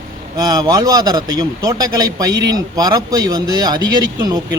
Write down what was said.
வாழ்வாதாரத்தையும் தோட்டக்கலை பயிரின் பரப்பை வந்து அதிகரிக்கும் நோக்கில்.